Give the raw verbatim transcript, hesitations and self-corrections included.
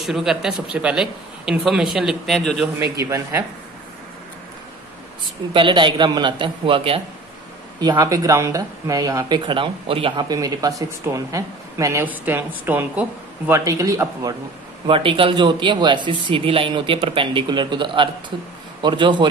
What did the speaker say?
शुरू करते हैं। सबसे पहले इंफॉर्मेशन लिखते हैं जो जो हमें गिवन है। पहले डायग्राम बनाते हैं। हुआ क्या, यहाँ पे ग्राउंड है, मैं यहाँ पे खड़ा हूँ और यहाँ पे मेरे पास एक स्टोन है। मैंने उस स्टोन को vertically upward, vertical जो होती है वो ऐसी सीधी लाइन होती है perpendicular to the earth, और जो।